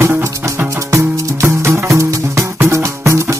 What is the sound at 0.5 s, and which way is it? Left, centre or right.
Music, right.